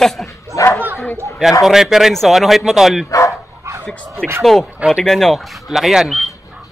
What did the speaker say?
Yan, for reference, oh. Ano height mo, tol? 6'2". Oh, tignan nyo. Laki yan.